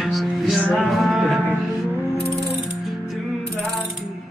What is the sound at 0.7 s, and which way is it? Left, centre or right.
Music, centre.